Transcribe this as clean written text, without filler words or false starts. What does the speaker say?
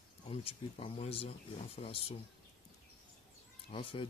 On multiplie par moins 1 et on fait la somme. On va faire.